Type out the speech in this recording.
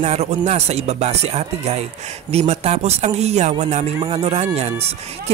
Naroon na sa ibaba si Ate Guy, di matapos ang hiyawan naming mga Noranians.